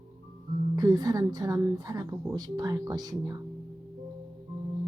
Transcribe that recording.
그 사람처럼 살아보고 싶어 할 것이며.